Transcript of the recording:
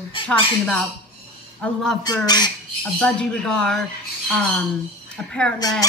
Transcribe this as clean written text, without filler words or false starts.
Talking about a lovebird, a budgerigar, a parrotlet.